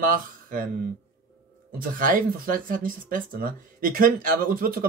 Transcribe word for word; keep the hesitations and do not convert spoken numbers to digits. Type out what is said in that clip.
Machen. Unser Reifenverschleiß ist halt nicht das Beste, ne? Wir können, aber uns wird sogar